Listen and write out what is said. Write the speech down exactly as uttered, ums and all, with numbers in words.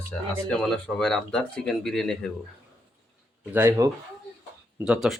আচ্ছা, আজকে মানে সবাই আবদার চিকেন বিরিয়ানি খাবো। যাই হোক, যথেষ্ট।